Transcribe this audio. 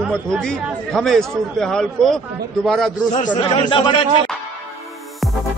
होगी। हमें इस सूरत हाल को दोबारा दुरुस्त करना।